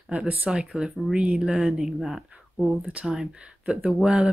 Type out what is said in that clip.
The cycle of relearning that all the time, that the well